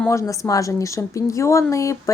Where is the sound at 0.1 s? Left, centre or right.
Left.